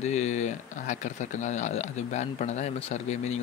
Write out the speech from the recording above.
ஹேக்கர்ஸாக இருக்காங்க. அது பேன் பண்ணால் தான் இந்த மாதிரி சர்வே மாரி நீங்கள்.